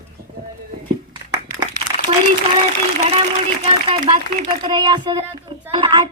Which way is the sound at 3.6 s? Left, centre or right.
Right.